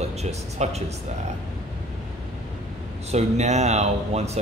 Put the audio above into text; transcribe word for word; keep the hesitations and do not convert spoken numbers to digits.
It just touches that. So now, once